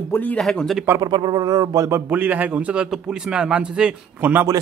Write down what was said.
बोलिरहेको हुन्छ नि, पर पर पर पर बोलिरहेको हुन्छ, तर त्यो पुलिसमा मान्छे चाहिँ फोनमा बोले।